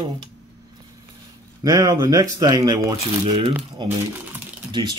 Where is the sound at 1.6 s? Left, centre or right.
Centre.